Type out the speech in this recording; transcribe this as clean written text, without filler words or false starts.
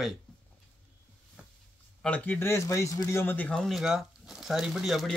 भाई। हल्की ड्रेस भाई इस वीडियो में दिखाऊं नहीं का, सारी बढ़िया बढ़िया।